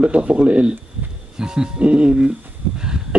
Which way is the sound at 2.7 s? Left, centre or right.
Centre.